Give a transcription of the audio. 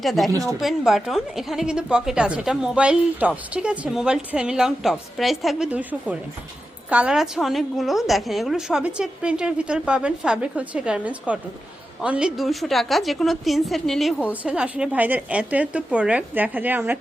এটা দেখেন open button, এখানে কিন্তু পকেট আছে। এটা মোবাইল টপস, ঠিক আছে, mobile semi long tops, price থাকবে 200 করে। কালার আছে অনেকগুলো, দেখেন এগুলো সবই চেক প্রিন্টের ভিতরে পাবেন। ফ্যাব্রিক হচ্ছে garments cotton, only 200 টাকা। যে কোনো 3 সেট নিলেই হোলসেল। আসলে ভাইদের এত এত প্রোডাক্ট দেখা যায় আমরা।